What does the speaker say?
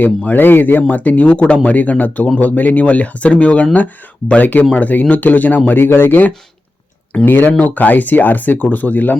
ಮಳೆ ಇದೆ ಮತ್ತು ನೀವು ಕೂಡ ಮರಿಗಳನ್ನ ತೊಗೊಂಡು ಹೋದ್ಮೇಲೆ ನೀವು ಅಲ್ಲಿ ಹಸಿರು ಮೇವುಗಳನ್ನ ಬಳಕೆ ಮಾಡ್ತೀರಿ. ಇನ್ನು ಕೆಲವು ಜನ ಮರಿಗಳಿಗೆ ನೀರನ್ನು ಕಾಯಿಸಿ ಆರಿಸಿ ಕೊಡಿಸೋದಿಲ್ಲ.